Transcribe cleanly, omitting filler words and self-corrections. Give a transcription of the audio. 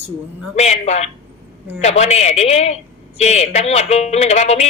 สูงเนาะ แม่นบ่ แม่น ก็บ่แน่เด้เจ๊ แต่งวดเบิ่งหนึ่งก็ว่าบ่มี